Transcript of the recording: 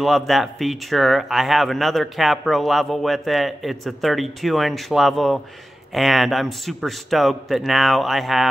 Love that feature. I have another Kapro level with it. It's a 32-inch level, and I'm super stoked that now I have